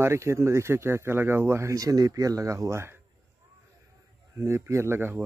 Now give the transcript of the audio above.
हमारे खेत में देखिए क्या क्या लगा हुआ है। पीछे नेपियर लगा हुआ है, नेपियर लगा हुआ।